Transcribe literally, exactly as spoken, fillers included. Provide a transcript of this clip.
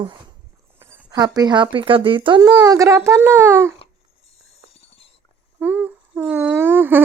Happy-happy ka dito na. Grapa na. Mm.